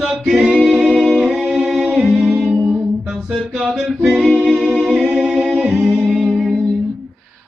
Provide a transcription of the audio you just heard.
Aquí, tan cerca del fin.